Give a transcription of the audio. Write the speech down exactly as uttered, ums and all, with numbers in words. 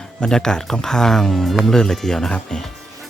บรรยากาศค่อนข้างร่มรื่นเลยทีเดียวนะครับนี่